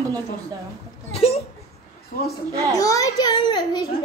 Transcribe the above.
Buna göstərirəm. Yox, görmürəm heç.